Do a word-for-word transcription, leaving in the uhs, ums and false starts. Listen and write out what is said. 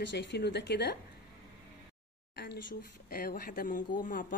شايفينه ده كده. نشوف واحدة من جوه مع بعض.